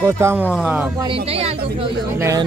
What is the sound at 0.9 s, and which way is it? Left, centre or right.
Speech, right.